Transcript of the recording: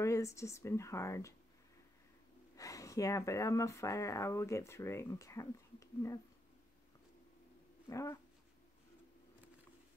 It's just been hard. Yeah, but I'm a fire. I will get through it and can't think enough. Ah.